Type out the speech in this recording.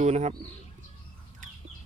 ดูนะครับ